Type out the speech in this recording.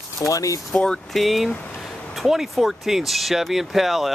2014 Chevy Impala.